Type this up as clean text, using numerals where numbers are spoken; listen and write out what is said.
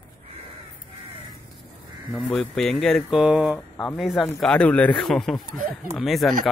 நம்ம இப்போ எங்கே இருக்கோம்? அமேசான் காடு உள்ள இருக்கோம். அமேசான்.